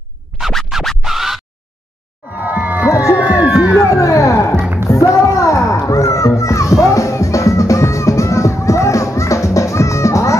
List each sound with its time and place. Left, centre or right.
0.4 s music: centre
2.3 s music: centre
2.9 s a sound: left
3.7 s speech: left
4.8 s a sound: left
5.9 s music: left